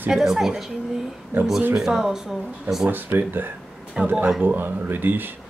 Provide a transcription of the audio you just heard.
At the side is actually losing fur also. Elbow straight there. Elbow, the elbow reddish.